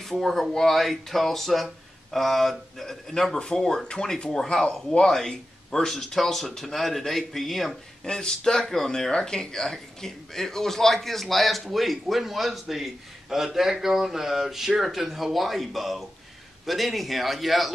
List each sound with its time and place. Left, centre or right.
0.2 s speech: centre
3.3 s speech: centre
8.0 s speech: centre